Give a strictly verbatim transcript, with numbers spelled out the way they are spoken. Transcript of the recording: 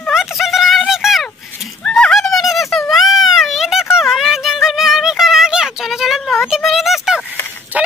बहुत सुंदर army car, बहुत बढ़िया दोस्तों। वाह, ये देखो हमारे जंगल में आर्मी कार आ गया। चलो चलो बहुत ही बढ़िया दोस्तों। चलो।